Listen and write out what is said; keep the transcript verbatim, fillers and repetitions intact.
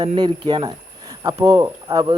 തന്നെ ഇരിക്കുകയാണ്. അപ്പോൾ.